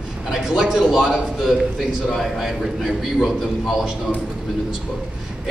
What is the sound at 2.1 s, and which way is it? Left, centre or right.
Speech, centre.